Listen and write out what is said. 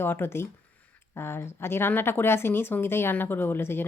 অটোতেই। আর আজকে রান্নাটা করে আসিনি, সঙ্গীতাই রান্না করবে বলে, সেই জন্য।